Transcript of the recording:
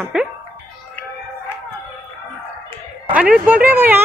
पे। अनिरुद्ध बोल रहे हैं वो यहाँ।